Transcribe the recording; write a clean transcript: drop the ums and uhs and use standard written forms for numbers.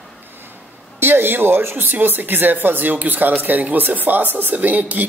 E aí, lógico, se você quiser fazer o que os caras querem que você faça, você vem aqui.